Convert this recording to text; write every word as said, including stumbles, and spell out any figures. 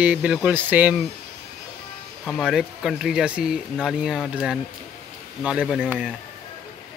बिल्कुल सेम हमारे कंट्री जैसी नालियाँ, डिज़ाइन नाले बने हुए हैं।